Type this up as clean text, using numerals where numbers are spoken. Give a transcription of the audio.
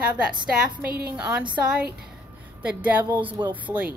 Have that staff meeting on site, the devils will flee.